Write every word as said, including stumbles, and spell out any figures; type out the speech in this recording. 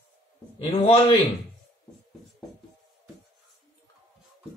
Involving.